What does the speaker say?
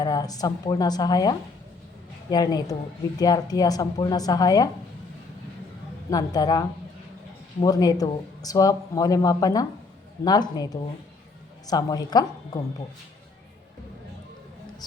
ಸಂಪೂರ್ಣ ಸಹಾಯ, ಎರಡನೇದು ವಿದ್ಯಾರ್ಥಿಯ ಸಂಪೂರ್ಣ ಸಹಾಯ, ನಂತರ ಮೂರನೇದು ಸ್ವ ಮೌಲ್ಯಮಾಪನ, ನಾಲ್ಕನೇದು ಸಾಮೂಹಿಕ ಗುಂಪು.